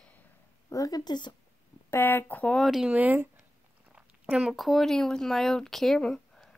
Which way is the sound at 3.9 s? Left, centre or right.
Centre.